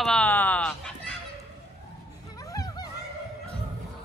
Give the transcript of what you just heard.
Brava!